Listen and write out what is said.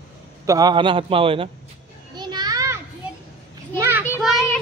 તો આ આના હાથમાં આવે ને.